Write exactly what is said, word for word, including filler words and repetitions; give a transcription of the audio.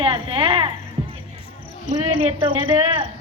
แท้ มือเนี่ยตกเด้อ